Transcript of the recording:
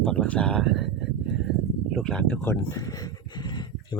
ปักรักษา ลูกหลานทุกคน ที่